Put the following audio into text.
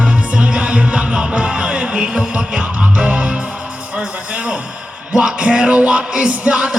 Sa galit ng amoy, Inuman niya ako. Or Vaquero. Vaquero, what is that?